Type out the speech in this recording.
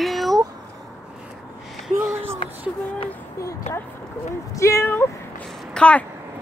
You. You little stupid ass bitch. I fucking with you. Car.